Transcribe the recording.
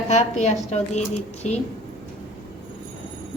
রাখা পেঁয়াজটাও দিয়ে দিচ্ছি।